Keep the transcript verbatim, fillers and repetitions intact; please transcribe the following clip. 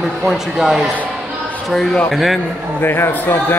Let me point you guys straight up. And then they have stuff down.